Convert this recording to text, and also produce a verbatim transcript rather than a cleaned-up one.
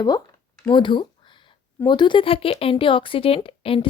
মধু। মধুতে থাকে antioxidant, anti.